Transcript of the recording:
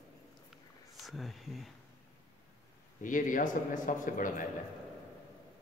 सही। ये रियासत में सबसे बड़ा महल है।